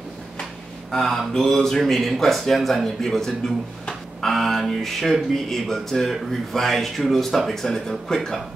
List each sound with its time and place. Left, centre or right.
0.9 s speech: centre